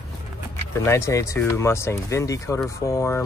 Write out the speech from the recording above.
The 1982 Mustang VIN decoder form.